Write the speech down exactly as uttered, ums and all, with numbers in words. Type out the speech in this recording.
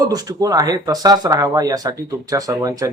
दृष्टिकोन आहे तसाच राहावा यासाठी तुमच्या सर्वांच्या.